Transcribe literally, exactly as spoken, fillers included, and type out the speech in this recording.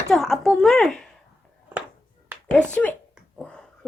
저 앞보물 열심히.